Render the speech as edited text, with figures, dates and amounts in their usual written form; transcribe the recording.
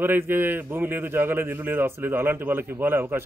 ఎవరైతే భూమి లేదు, జాగా లేదు, ఇల్లు లేదు, ఆస్తి లేదు, అలాంటి వాళ్ళకి ఇవ్వాలి అవకాశం.